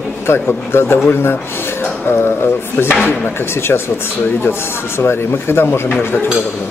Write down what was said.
Так вот, довольно позитивно, как сейчас вот идет с аварией. Мы когда можем ее ждать в Вологду?